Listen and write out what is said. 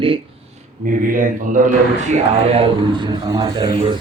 మేము వీలైన తొందరలో వచ్చి ఆలయాల గురించిన సమాచారం కూడా.